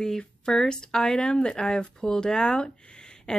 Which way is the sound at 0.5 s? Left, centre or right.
Centre.